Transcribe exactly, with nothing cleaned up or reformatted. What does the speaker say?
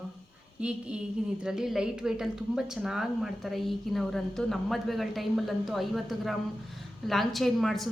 ಈಗ ಈಗಿನ ಇದರಲ್ಲಿ ಲೈಟ್ ವೆಯ್ಟಲ್ಲಿ ತುಂಬ ಚೆನ್ನಾಗಿ ಮಾಡ್ತಾರೆ ಈಗಿನವರಂತೂ. ನಮ್ಮ ಮದುವೆಗಳ ಟೈಮಲ್ಲಂತೂ ಐವತ್ತು gram long chain ಮಾಡಿಸೋದು.